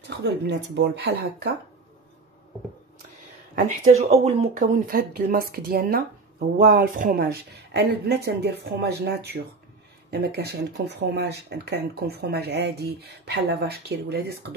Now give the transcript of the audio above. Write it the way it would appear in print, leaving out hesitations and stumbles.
تاخذوا البنات bol بحال هكا. غنحتاجوا أول مكون في هاد الماسك ديالنا هو الفرomاج. أنا البنات ندير fromage nature، لما كانش عندكم فروماج، كان عندكم فروماج عادي بحال La Vache qui rit ولا.